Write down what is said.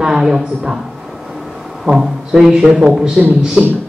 大家要知道。哦，所以学佛不是迷信。